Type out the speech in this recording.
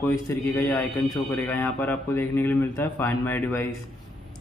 इस तरीके का ये आइकन शो करेगा। यहाँ पर आपको देखने के लिए मिलता है find my device.